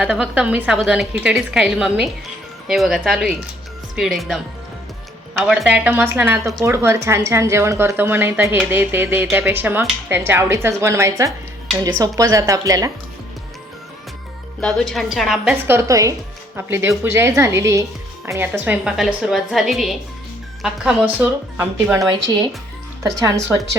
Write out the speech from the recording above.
आता फक्त मी साबुदाणा खिचडीच खाईल मम्मी. हे बघा, चालू आहे स्पीड एकदम. आवडता ॲटम असला ना तर पोटभर छान छान जेवण करतो. मग नाही तर हे दे ते दे, त्यापेक्षा मग त्यांच्या आवडीचंच बनवायचं, म्हणजे सोपं जातं आपल्याला. दादू छान छान अभ्यास करतोय. आपली देवपूजाही झालेली आहे आणि आता स्वयंपाकाला सुरुवात झालेली आहे. अख्खा मसूर आमटी बनवायची आहे, तर छान स्वच्छ.